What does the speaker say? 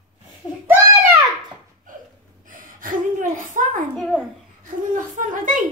طالت. خذ منه الحصان، خذ منه حصان عدي.